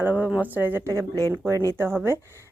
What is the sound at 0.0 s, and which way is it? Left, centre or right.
Speech, centre.